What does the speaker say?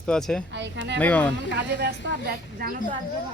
তো আছে আর এখানে নাকি মামন? কাজে ব্যস্ত। আর জানো তো আজকে।